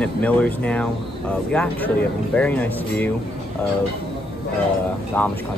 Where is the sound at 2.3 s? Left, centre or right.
Centre.